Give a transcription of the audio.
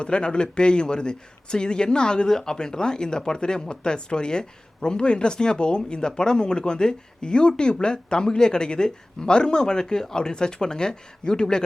நடுவில் பேயும் வருது. ஸோ இது என்ன ஆகுது அப்படின்றதான் இந்த படத்துடைய மொத்த ஸ்டோரியே. ரொம்ப இன்ட்ரெஸ்டிங்காக போகும். இந்த படம் உங்களுக்கு வந்து யூடியூப்பில் தமிழ்லேயே கிடைக்குது. மர்ம வழக்கு அப்படின்னு சர்ச் பண்ணுங்கள், யூடியூப்லேயே.